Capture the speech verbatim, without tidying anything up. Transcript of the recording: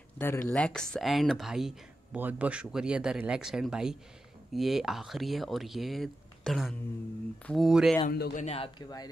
The relax and भाई, बहुत बहुत शुक्रिया the relax and भाई। ये आखिरी है और ये धड़न पूरे हम लोगों ने आपके भाई।